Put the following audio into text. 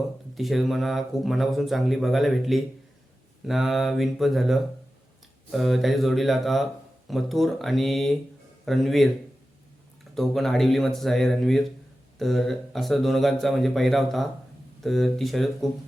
ती शर्यत मला खूप मनापासून चांगली बघायला भेटली ना, विन पण झालं. त्याच्या जोडीला आता मथुर आणि रणवीर, तो पण आडिवलीमध्येच आहे रणवीर. तर असं दोघांचा म्हणजे पहिरा होता. तर ती शर्यत खूप.